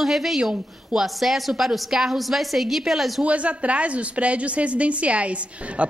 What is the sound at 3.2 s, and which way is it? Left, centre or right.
A woman's voice, right.